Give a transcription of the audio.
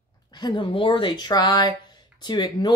And the more they try to ignore